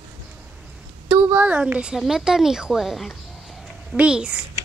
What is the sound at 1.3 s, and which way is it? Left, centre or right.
A woman's voice, right.